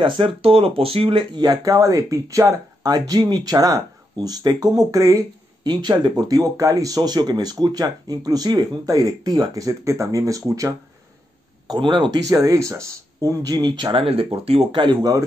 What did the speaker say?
Hacer todo lo posible y acaba de pichar a Yimmi Chará. ¿Usted cómo cree, hincha del Deportivo Cali, socio que me escucha, inclusive junta directiva que sé que también me escucha, con una noticia de esas? Un Yimmi Chará en el Deportivo Cali, jugador